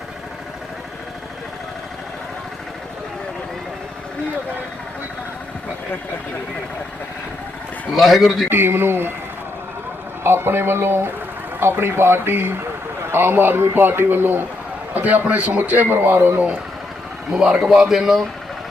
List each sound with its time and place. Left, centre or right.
7.9 s a man's voice: centre
8.4 s a man's voice: right
10.2 s a man's voice: right
17.3 s a man's voice: centre